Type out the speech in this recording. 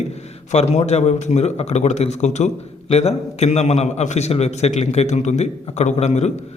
For more job updates మీరు అక్కడ కూడా తెలుసుకోవచ్చు. లేదా కింద మన official website link అయితే ఉంటుంది, అక్కడ కూడా మీరు.